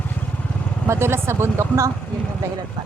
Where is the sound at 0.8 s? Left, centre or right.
Right.